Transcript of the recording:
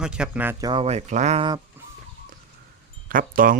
แคปหน้าจอไว้ครับ ครับต่อ